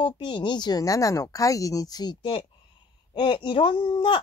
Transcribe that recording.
COP27 の会議について、いろんな